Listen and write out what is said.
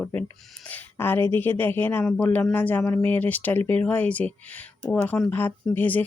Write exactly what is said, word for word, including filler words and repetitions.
করবেন। আর এদিকে দেখেন, আমি বললাম না যে আমার মেয়ের স্টাইল বের হয়, এই যে ও এখন ভাত ভেজে।